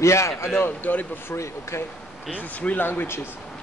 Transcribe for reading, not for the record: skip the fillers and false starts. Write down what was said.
Yeah, I know, dirty but free, okay? This is three languages.